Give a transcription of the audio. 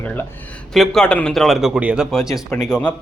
Flipkart and மிந்த்ராவில் இருக்கக்கூடியதை purchase பண்ணிக்கோங்க.